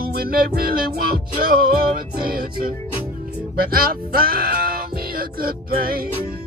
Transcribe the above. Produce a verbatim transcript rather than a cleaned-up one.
When they really want your attention. But I found me a good thing.